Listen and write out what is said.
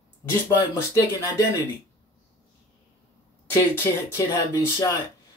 Just by mistaken identity. Kid had been shot.